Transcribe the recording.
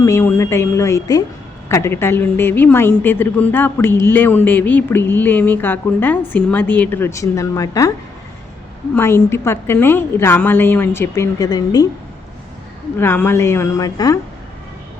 మేము ఉన్న టైంలో అయితే కటకటాలు ఉండేవి. మా ఇంటి ఎదురుగుండా అప్పుడు ఇల్లే ఉండేవి. ఇప్పుడు ఇల్లు ఏమీ కాకుండా సినిమా థియేటర్ వచ్చిందనమాట. మా ఇంటి పక్కనే రామాలయం అని చెప్పాను కదండి, రామాలయం అనమాట.